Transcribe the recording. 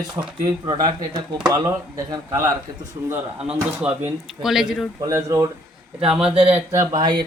শক্তি product, এটা খুব ভালো। দেখেন কালার কত সুন্দর, আনন্দ soybean, college road. College road. এটা আমাদের একটা ভাই।